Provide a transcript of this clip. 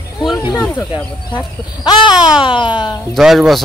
ফুল কিনে আনছো কে আবার? থাক। 10 বছর।